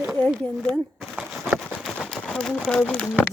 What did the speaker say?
Erkenden kavun karpuz yiyeceğiz.